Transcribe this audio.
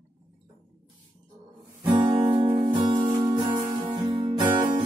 (no speech)